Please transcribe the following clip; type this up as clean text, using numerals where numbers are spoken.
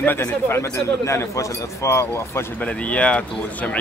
المدني، الدفاع المدني اللبناني، افواج الإطفاء وافواج البلديات والجمعيات.